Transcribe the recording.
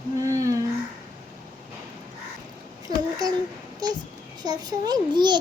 সন্তানকে সবসময় দিয়ে।